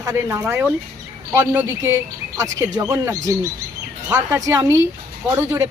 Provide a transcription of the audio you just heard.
ধারে নারায়ণ, অন্যদিকে আজকে জগন্নাথ যিনি, তার কাছে আমি করজোড়ে।